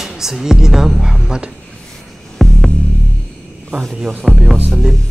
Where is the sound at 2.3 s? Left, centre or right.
Centre.